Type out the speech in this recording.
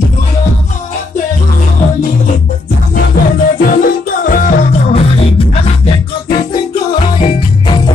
দূৰতে।